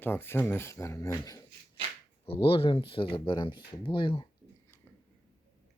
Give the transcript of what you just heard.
Так, це ми положимо, це заберемо з собою.